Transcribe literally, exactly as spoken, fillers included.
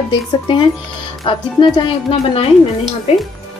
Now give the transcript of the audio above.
आप देख सकते हैं, आप जितना चाहें उतना बनाएं। मैंने यहाँ पे।